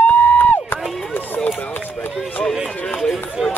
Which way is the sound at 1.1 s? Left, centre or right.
Left.